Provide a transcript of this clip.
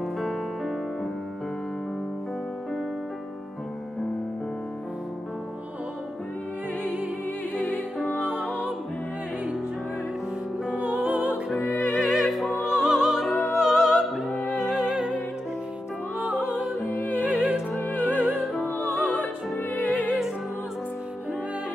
Away in a manger, no crib for a bed, the little Lord Jesus lay.